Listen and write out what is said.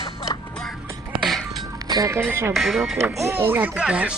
Arkadaşlar, Brock'la bir el atacağız.